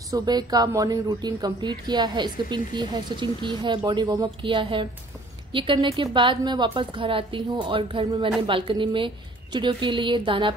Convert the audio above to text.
सुबह का morning routine complete किया है, स्किपिंग की है, स्ट्रेचिंग की है, body warm up किया है। ये करने के बाद मैं वापस घर आती हूँ और घर में मैंने बालकनी में चिड़ियों के लिए दाना।